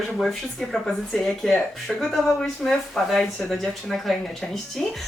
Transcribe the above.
Że były wszystkie propozycje, jakie przygotowałyśmy. Wpadajcie do dziewczyn na kolejne części.